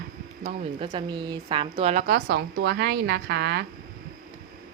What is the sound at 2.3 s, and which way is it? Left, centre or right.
A woman's voice, right.